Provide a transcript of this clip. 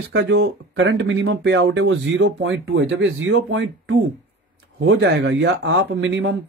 इसका जो current minimum पे आउट है वो 0.2 है। जब ये 0.2 हो जाएगा या आप मिनिमम